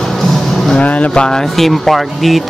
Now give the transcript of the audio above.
Ano pa, theme park dito.